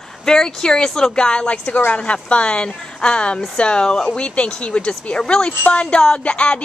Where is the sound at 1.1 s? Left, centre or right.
Left.